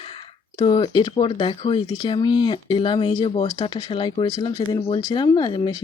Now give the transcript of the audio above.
তো এরপর দেখো এইদিকে আমি এলাম, এই যে বস্তাটা সেলাই করেছিলাম সেদিন বলছিলাম না যে মেশিন।